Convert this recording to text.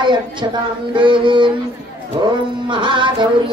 యక్షతాం దేవీం. ఓం మహాగౌరీ.